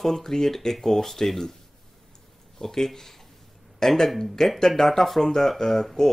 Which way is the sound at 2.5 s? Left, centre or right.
Centre.